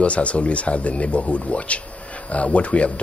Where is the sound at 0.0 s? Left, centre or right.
Left.